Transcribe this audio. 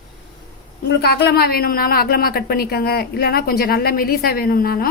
உங்களுக்கு அகலமாக வேணும்னாலும் அகலமாக கட் பண்ணிக்கோங்க, இல்லைனா கொஞ்சம் நல்லா மெலிசாக வேணும்னாலும்.